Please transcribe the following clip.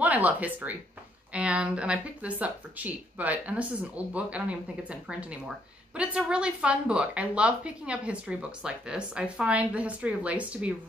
One, I love history, and I picked this up for cheap, and this is an old book. I don't even think it's in print anymore, but it's a really fun book. I love picking up history books like this. I find the history of lace to be